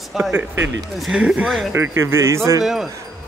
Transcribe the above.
Sai. Felipe. Mas ele foi, né? Porque ver isso é... Problema.